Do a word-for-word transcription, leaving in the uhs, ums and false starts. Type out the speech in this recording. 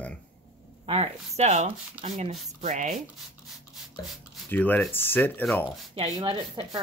All right, so I'm gonna spray. Do you let it sit at all? Yeah, you let it sit for